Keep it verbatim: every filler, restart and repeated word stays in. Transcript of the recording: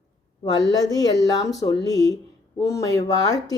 வல்லது எல்லாம் சொல்லி உம்மை வாழ்த்தி.